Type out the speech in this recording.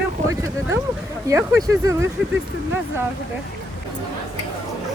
Хочу додому, я хочу залишитись тут назавжди.